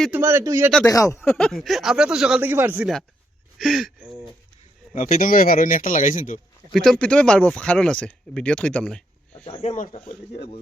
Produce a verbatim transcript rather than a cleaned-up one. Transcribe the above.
তোমার একটু ইয়েটা দেখাও, আমরা তো সকাল থেকে পারছি না। না, প্রীতম ভাই পারো একটা লাগাইছেন তো। প্রীতম প্রীতমে পারবো, কারণ আছে, ভিডিওত কইতাম না। আগের মাসটা।